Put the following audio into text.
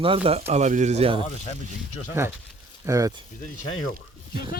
Bunları da alabiliriz yani. Abi sen bilirsin, içiyorsan al. Evet. Bizde içen yok.